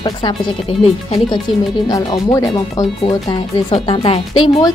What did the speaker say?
ប្រឹក្សាបច្ចេកទេសនេះហើយនេះក៏ជាមេរៀនដ៏ល្អមួយដែលបងប្អូនគួរតែរៀនសូត្រតាមដែរ។ ទី1។